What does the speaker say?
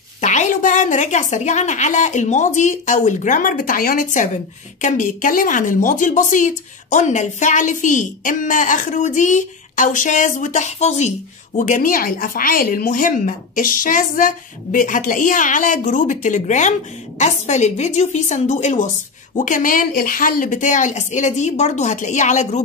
تعالوا بقى نراجع سريعا على الماضي أو ال grammar بتاع unit 7. كان بيتكلم عن الماضي البسيط. قلنا الفعل فيه اما اخره d أو شاذ وتحفظيه، وجميع الأفعال المهمة الشاذة هتلاقيها على جروب التليجرام أسفل الفيديو في صندوق الوصف، وكمان الحل بتاع الأسئلة دي برضو هتلاقيه على جروب.